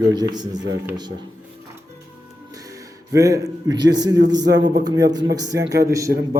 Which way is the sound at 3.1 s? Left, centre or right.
Centre.